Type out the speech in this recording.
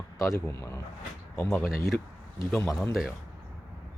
따지고 보면은 엄마 그냥 이것만 한대요.